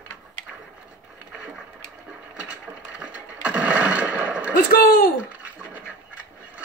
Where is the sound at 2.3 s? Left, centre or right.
Centre.